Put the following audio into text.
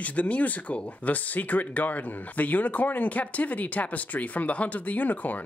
The Musical, The Secret Garden, The Unicorn in Captivity Tapestry from The Hunt of the Unicorn.